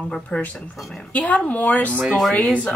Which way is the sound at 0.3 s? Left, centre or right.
Centre.